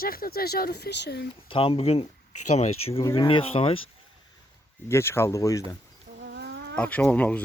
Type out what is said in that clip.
Zegt dat wij zouden vissen. Tam bugün tutamayız. Çünkü bugün niye tutamayız? Geç kaldık o yüzden. Akşam olmak üzere.